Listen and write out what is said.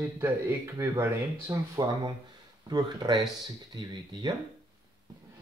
Mit der Äquivalenzumformung durch 30 dividieren.